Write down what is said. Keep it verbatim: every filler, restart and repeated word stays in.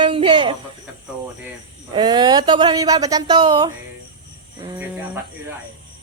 งเทพ บัตรประจำโตเด้ เออโตบ่ทันมีบัตรประจำโต เออเดี๋ยวจะเอาบัตรเอื้อย